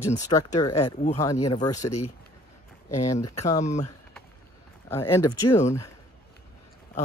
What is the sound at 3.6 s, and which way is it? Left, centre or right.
Speech, left.